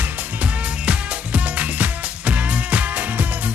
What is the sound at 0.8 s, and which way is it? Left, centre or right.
Music, right.